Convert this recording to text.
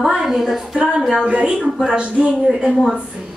Этот странный алгоритм по рождению эмоций.